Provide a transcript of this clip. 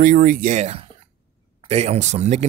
Riri, yeah. They on some nigga.